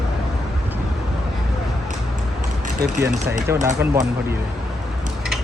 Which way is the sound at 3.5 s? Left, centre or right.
Centre.